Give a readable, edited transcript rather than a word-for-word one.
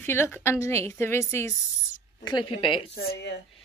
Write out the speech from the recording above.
If you look underneath, there is these clippy bits. So, yeah.